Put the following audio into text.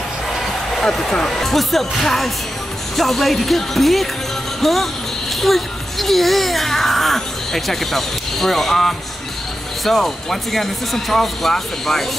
At the top. What's up, guys? You all ready to get big? Huh? Yeah! Hey, check it though. For real. So, once again, this is some Charles Glass advice.